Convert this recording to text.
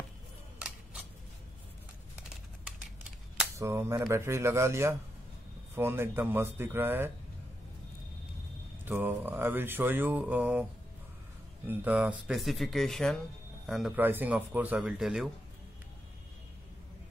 सो मैंने बैटरी लगा लिया, फ़ोन एकदम मस्त दिख रहा है। तो I will show you the specification and the pricing, of course I will tell you.